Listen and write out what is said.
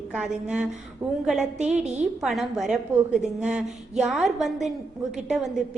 இருக்காதுங்க. உங்களை தேடி பணம் வரப்போகுதுங்க. யார் வந்து உங்ககிட்ட வந்து